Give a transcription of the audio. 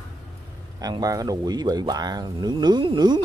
Ăn ba cái đồ quỷ bậy bạ, nướng nướng nướng.